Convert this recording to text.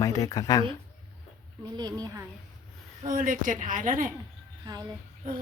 ไม่แต่ข้าง นี่เลขนี่หาย เออเลข7หายแล้วเนี่ย หายเลย